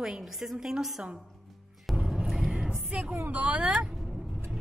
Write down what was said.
Doendo, vocês não têm noção. Segundona.